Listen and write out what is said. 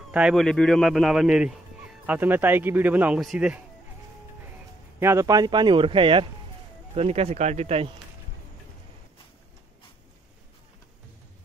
ताई बोले वीडियो मत बनावा मेरी, अब तो मैं ताई की वीडियो बनाऊंगा सीधे। यहाँ तो पानी पानी हो रखा है यार, पता नहीं कैसे काटी ताई।